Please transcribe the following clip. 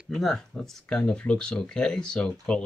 Nah, that kind of looks okay. So call